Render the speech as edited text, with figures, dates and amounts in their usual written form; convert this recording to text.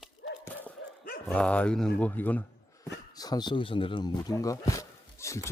와, 이거는 뭐, 이거는 산속에서 내리는 물인가? 실제.